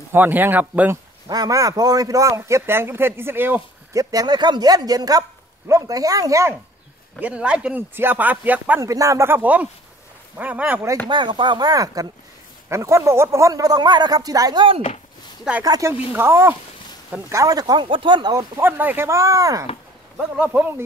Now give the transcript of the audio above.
ฮ้อนแฮงครับ เบิ่ง มา มา พ่อแม่พี่น้อง มาเก็บแตงอยู่ประเทศอิสราเอล เก็บแตงในค่ำเย็นเย็นครับ ลมก็แฮงแฮง เย็นหลายจนเสื้อผ้าเปียกปั้นเป็นน้ำแล้วครับผม มา มา ผู้ใดสิมาก็ฟ้าวมา คันคนบ่อดบ่ทนบ่ต้องมานะครับ สิได้เงิน สิได้ค่าเครื่องบินเขา คันกะว่าเจ้าของอดทน เอาทนได้แค่มา เบิ่งรถผมน